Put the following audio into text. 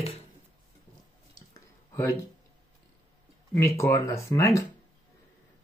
Hogy mikor lesz meg.